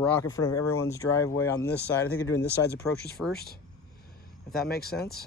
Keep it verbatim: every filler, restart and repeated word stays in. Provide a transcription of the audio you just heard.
Rock in front of everyone's driveway on this side. I think they're doing this side's approaches first, if that makes sense.